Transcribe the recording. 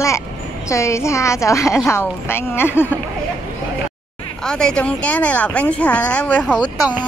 叻，最差就係溜冰啊！我哋仲驚你溜冰場咧會好凍。